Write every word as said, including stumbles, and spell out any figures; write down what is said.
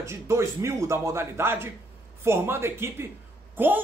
De dois mil da modalidade, formando equipe com